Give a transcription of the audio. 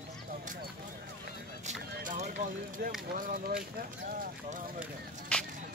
আমার।